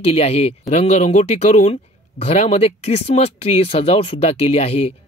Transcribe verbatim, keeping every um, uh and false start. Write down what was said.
केली आहे. रंगरंगोटी करून घरामध्ये क्रिसमस ट्री सजावट सुद्धा केली आहे.